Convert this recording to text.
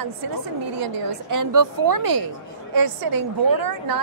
On Citizen Media News, and before me is sitting Border